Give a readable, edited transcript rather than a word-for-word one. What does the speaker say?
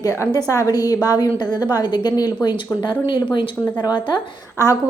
అంటే సావిడి బావి ఉంటుంది కదా, బావి దగ్గర నీళ్ళు పోయించుకుంటారు. నీళ్ళు పోయించుకున్న తర్వాత ఆకు.